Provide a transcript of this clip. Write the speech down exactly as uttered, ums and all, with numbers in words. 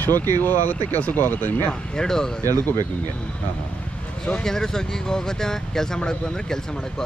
ಶೋಕಿಗೂ ಆಗುತ್ತೆ, ಕೆಲಸಕ್ಕೂ ಆಗುತ್ತೆ ನಿಮಗೆ? ಎರಡು. ಎರಡಕ್ಕೂ ಬೇಕು ನಿಮಗೆ. ಹಾಂ ಹಾಂ. ಸೋಕಿ ಅಂದರೆ ಸೋಕಿಗೆ ಹೋಗುತ್ತೆ, ಕೆಲಸ ಮಾಡೋಕ್ಕೂ ಅಂದರೆ ಕೆಲಸ ಮಾಡೋಕ್ಕೂ.